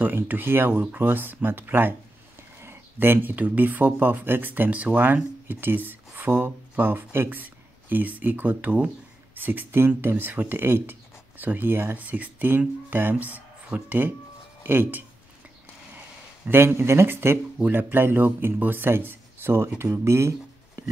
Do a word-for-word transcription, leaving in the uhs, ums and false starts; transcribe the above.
So into here we'll cross multiply. Then it will be four power of x times one, it is four power of x is equal to sixteen times forty-eight. So here sixteen times forty-eight. Then in the next step we'll apply log in both sides. So it will be